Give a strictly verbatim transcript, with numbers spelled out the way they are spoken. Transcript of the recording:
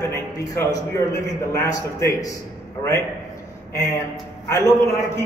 Because we are living the last of days, all right? And I love a lot of people.